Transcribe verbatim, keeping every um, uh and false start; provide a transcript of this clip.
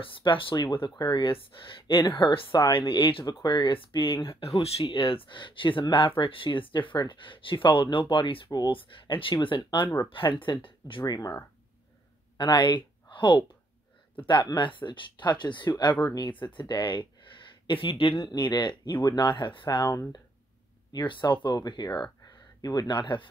Especially with Aquarius in her sign, the age of Aquarius being who she is. She is a maverick. She is different. She followed nobody's rules, and she was an unrepentant dreamer. And I hope that that message touches whoever needs it today. If you didn't need it, you would not have found yourself over here. You would not have